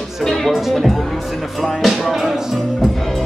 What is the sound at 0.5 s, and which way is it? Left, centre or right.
Music, centre.